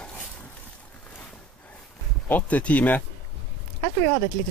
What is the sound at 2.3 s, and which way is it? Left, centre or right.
Speech, left.